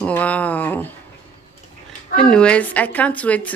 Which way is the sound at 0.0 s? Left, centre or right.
Centre.